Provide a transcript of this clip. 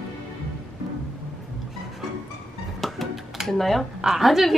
됐나요? 아주.